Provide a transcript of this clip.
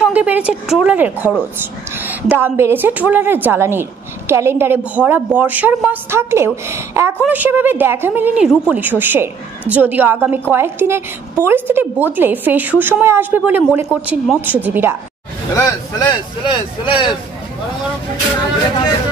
সঙ্গে বেড়েছে ট্রলারের খরচ, দাম বেড়েছে ট্রলারের জ্বালানির। ক্যালেন্ডারে ভরা বর্ষার মাস থাকলেও এখনও সেভাবে দেখা মেলেনি রূপলি শস্যের। যদিও আগামী কয়েকদিনের পরিস্থিতি বদলে ফের সুসময় আসবে বলে মনে করছেন মৎস্যজীবীরা।